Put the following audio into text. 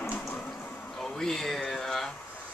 Oh yeah.